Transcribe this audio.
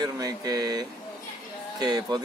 Que.